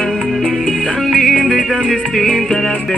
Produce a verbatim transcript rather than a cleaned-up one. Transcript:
Tan linda y tan distinta a las.